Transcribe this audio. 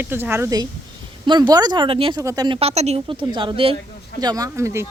একটু ঝাড়ু দেই, মানে বড় ঝাড়ুটা নিয়ে আসো কথা, এমনি পাতা দিয়ে প্রথম ঝাড়ু দেই জমা আমি দিই।